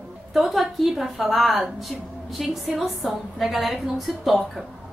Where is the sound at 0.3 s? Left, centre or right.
Centre.